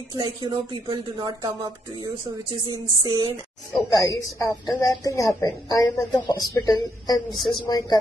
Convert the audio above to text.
Like, people do not come up to you, so which is insane. So guys, after that thing happened, I am at the hospital and this is my